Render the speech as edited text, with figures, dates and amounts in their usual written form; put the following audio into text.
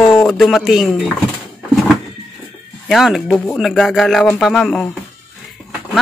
Dumating. Yan, naggagalawan pa, ma'am, oh.